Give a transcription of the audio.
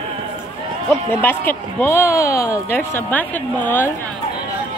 Oh, may basketball. There's a basketball.